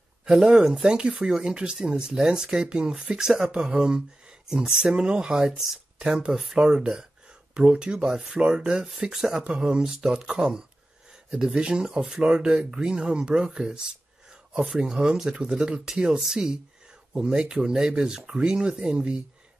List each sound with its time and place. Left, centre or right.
0.2 s speech: centre